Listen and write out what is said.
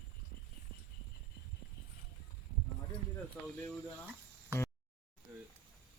ആദ്യം എന്ത് രസാവൂലേ വീട് കാണാൻ.